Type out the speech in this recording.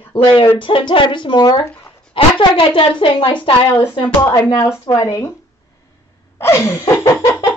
Layered 10 times more. After I got done saying my style is simple, I'm now sweating.